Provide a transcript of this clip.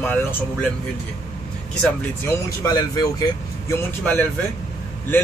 Mal lan, se yon pwoblèm ke l ye. Kisa m vle di? Yon moun ki malelve, ok? Yon moun ki malelve, lè.